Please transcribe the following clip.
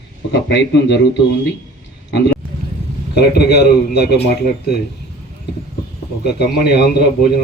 ఒక ప్రయత్నం జరుగుతూ ఉంది. అందులో కలెక్టర్ గారు ఇందాక మాట్లాడితే ఒక కమ్మని ఆంధ్ర భోజనం.